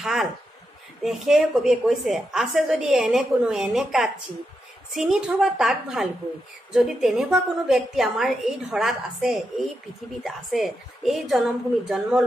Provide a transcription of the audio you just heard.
ভাল। সেয়ে কবিয়ে কৈছে, আছে যদি এনে কোনো এনেকা জীৱ, চিনি থবা তাক ভালকৈ। যদি তেনেকুৱা কোনো ব্যক্তি আমাৰ এই ধৰাত আছে, এই পৃথিৱীত আছে, এই জনমভূমিত জন্ম।